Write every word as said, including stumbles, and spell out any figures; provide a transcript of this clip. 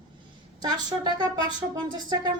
চারশো টাকা, পাঁচশো পঞ্চাশ টাকার।